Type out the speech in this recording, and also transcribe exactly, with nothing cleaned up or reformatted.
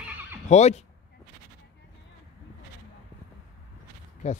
Hogy?